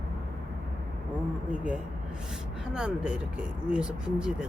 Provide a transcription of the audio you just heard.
이게 하나인데 이렇게 위에서 분지돼.